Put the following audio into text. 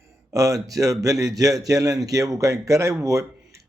પેલી જે ચેલેન્જ કે એવું કંઈક કરાવ્યું હોય.